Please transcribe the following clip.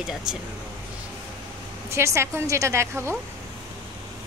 যাচ্ছেন। ভিউয়ার্স, এখন যেটা দেখাবো।